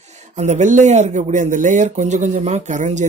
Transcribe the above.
அந்த வெள்ளையாக இருக்கக்கூடிய அந்த லேயர் கொஞ்சம் கொஞ்சமாக கரைஞ்சி.